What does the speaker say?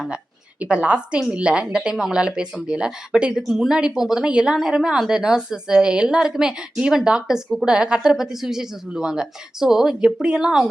இப்ப last time இல்ல, இந்த டைம் அவங்களால பேச முடியல. பட் இதுக்கு முன்னாடி போகும்போதெல்லாம் எல்லா நேரமே அந்த நர்சஸ் எல்லாருக்குமே, ஈவன் டாக்டர்ஸ்க்கு கூட கர்த்தரை பத்தி சுவிசேஷம் சொல்லுவாங்க. ஸோ எப்படியெல்லாம் அவங்க.